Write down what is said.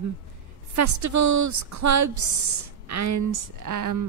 Festivals, clubs, and